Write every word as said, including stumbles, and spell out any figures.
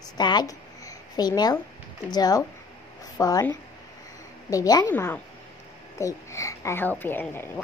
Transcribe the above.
Stag, female, doe, fawn, baby animal. I hope you enjoyed.